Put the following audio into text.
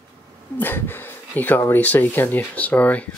You can't really see, can you? Sorry.